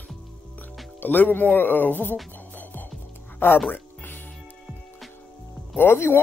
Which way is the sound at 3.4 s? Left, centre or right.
Left.